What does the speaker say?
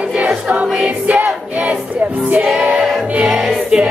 Что мы все вместе, все вместе.